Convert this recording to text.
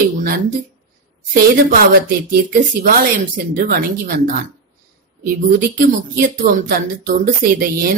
உணர்ந்து செய்த பாவத்தை தீர்க்க சிவாலயம் சென்று வணங்கி வந்தான். விபூதிக்கு முக்கியத்துவம் தந்து தொண்டு செய்த.